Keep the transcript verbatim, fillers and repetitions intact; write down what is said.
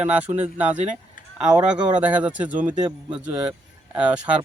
না শুনে না জেনে আওরা গাওরা দেখা যাচ্ছে জমিতে সার।